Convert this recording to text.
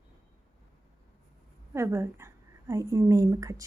Ve böyle. Ay, ilmeğimi kaçırdım.